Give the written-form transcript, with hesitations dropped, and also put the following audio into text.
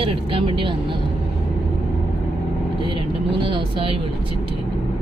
എടുക്കാൻ വേണ്ടി വന്നതാണ്. അത് 2-3 ദിവസമായി വിളിച്ചിട്ട്.